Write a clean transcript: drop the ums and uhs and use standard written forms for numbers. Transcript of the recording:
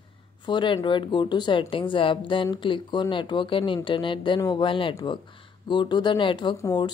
For Android, go to Settings app, then click on Network and Internet, then Mobile Network. Go to the network mode.